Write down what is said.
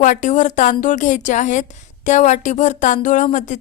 वाटीभर तांदूळ घ्यायचे आहेत. त्या वाटीभर तांदूळामध्ये.